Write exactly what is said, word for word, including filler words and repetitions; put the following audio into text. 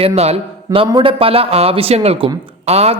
എന്നാൽ നമ്മുടെ പല ആവശ്യങ്ങൾക്കും ആകെ.